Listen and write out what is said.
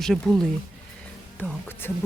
Вже були. Так, це